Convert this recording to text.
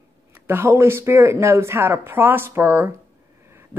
The Holy Spirit knows how to prosper.